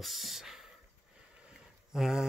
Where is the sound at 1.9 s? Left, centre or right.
Centre.